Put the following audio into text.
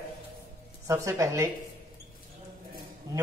सबसे पहले।